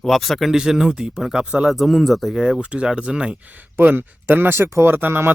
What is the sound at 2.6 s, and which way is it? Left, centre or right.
Speech, right.